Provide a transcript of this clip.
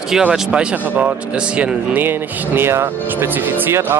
GB Speicher verbaut, ist hier nicht näher spezifiziert.